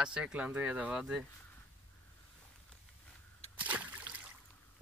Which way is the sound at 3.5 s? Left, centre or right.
Centre.